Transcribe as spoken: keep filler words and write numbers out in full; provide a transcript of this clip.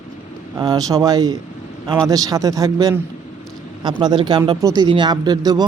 সবাই আমাদের সাথে থাকবেন, আপনাদেরকে আমরা প্রতিদিনই আপডেট দেব।